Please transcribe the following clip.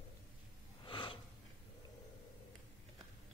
(no speech)